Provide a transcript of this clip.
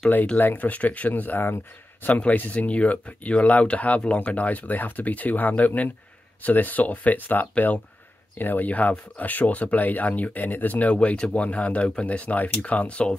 blade length restrictions, and some places in Europe you're allowed to have longer knives, but they have to be two-hand opening. So this sort of fits that bill, you know, where you have a shorter blade and there's no way to one hand open this knife. You can't sort of